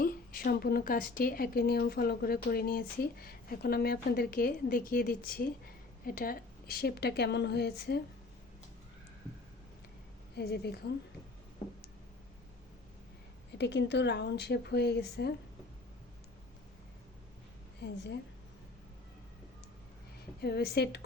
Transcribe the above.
সম্পূর্ণ কাজটি একই নিয়ম ফলো করে করে নিয়েছি। এখন আমি আপনাদেরকে দেখিয়ে দিচ্ছি এটা শেপটা কেমন হয়েছে। এই যে দেখুন, এটা কিন্তু রাউন্ড শেপ হয়ে গেছে। এই যে এভাবে সেট।